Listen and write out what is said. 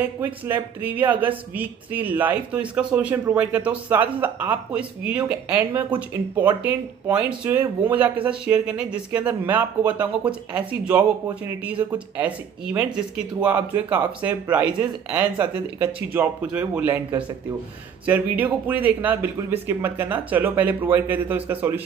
Quickslab trivia August week 3 live, तो इसका solution provide करता हूँ। साथ ही साथ आपको इस वीडियो के एंड में कुछ इंपॉर्टेंट पॉइंट्स जो है वो मुझे आपके साथ शेयर करने हैं, जिसके अंदर मैं आपको बताऊंगा कुछ ऐसी जॉब अपॉर्चुनिटीज और कुछ ऐसे इवेंट्स जिसके थ्रू आप जो है काफी सारे प्राइजेस एंड साथ ही साथ एक अच्छी जॉब को जो है वो लैंड कर सकते हो। सो यार वीडियो को पूरी देखना, बिल्कुल भी स्किप मत करना। चलो पहले प्रोवाइड कर देता हूँ इसका सॉल्यूशन।